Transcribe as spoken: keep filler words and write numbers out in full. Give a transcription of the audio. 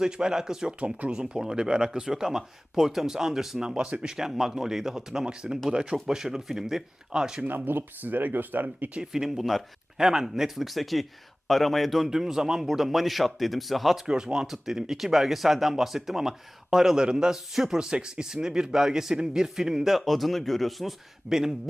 Hiçbir alakası yok. Tom Cruise'un pornoyla bir alakası yok ama Paul Thomas Anderson'dan bahsetmişken Magnolia'yı da hatırlamak istedim. Bu da çok başarılı bir filmdi. Arşivimden bulup sizlere gösterdim. İki film bunlar. Hemen Netflix'teki aramaya döndüğüm zaman burada Money Shot dedim size, Hot Girls Wanted dedim. İki belgeselden bahsettim ama aralarında Super Sex isimli bir belgeselin, bir filmde adını görüyorsunuz. Benim